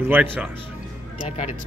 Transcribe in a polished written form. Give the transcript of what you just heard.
With white sauce. Dad got its.